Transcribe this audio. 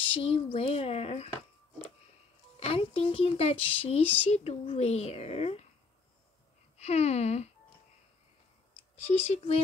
She wear? I'm thinking that she should wear. She should wear.